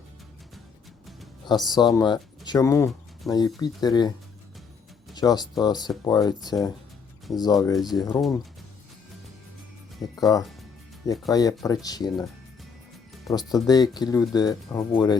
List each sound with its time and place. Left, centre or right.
1.5 s speech: centre
5.1 s speech: centre
10.2 s speech: centre
13.3 s speech: centre